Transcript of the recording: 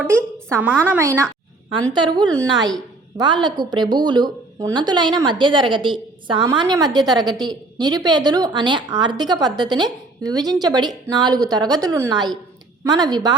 సమానమైన అంతరువులున్నాయి. వాళ్లకు ప్రభువులు, ఉన్నతులైన మధ్యతరగతి, సామాన్య మధ్యతరగతి, నిరుపేదలు అనే ఆర్థిక పద్ధతిన విభజించబడి నాలుగు తరగతులున్నాయి. మన.